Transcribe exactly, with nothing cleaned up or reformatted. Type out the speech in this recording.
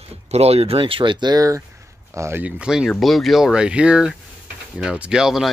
Put all your drinks right there. Uh, you can clean your bluegill right here. You know, it's galvanized.